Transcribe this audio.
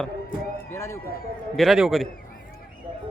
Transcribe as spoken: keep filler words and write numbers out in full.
बिरा देऊ कधी.